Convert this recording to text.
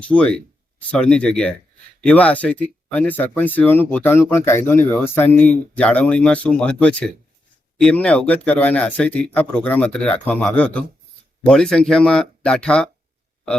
હોય સ્થળની જગ્યાએ, એવા આશયથી અને સરપંચશ્રીઓનું પોતાનું પણ કાયદોની વ્યવસ્થાની જાળવણીમાં શું મહત્વ છે એમને અવગત કરવાના આશયથી આ પ્રોગ્રામ અત્રે રાખવામાં આવ્યો હતો. બહોળી સંખ્યામાં દાઠા.